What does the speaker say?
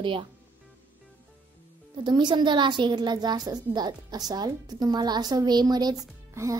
करूया. तर तुम्ही समजा लास्ट इयरला जात असाल तर तुम्हाला असं वेमध्येच.